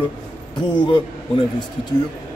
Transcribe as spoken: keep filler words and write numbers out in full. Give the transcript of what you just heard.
Pour mon investiture.